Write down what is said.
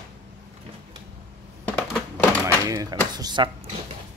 Máy khá là xuất sắc.